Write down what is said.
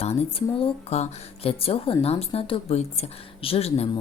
Танець молока. Для цього нам знадобиться жирне